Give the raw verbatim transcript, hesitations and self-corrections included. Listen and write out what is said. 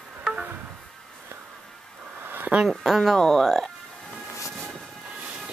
I, I know.